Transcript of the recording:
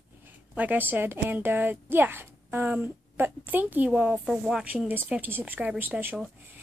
Like I said, and yeah. But thank you all for watching this 50 subscriber special.